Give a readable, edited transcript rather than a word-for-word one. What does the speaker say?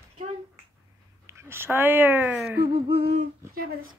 Come on. Sire. Yeah, but it's